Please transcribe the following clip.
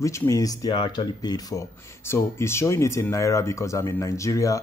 Which means they are actually paid for. So it's showing it in Naira because I'm in Nigeria.